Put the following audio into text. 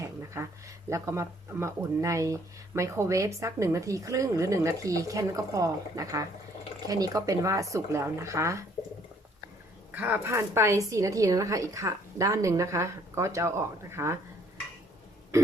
งนะคะ แล้วก็มาอุ่นในไมโครเวฟสัก1นาทีครึ่งหรือ 1 นาทีแค่นั้นก็พอนะคะ แค่นี้ก็เป็นว่าสุกแล้วนะคะ ค่ะผ่านไป 4 นาทีแล้วนะคะ อีกค่ะด้านหนึ่งนะคะ ก็จะเอาออกนะคะ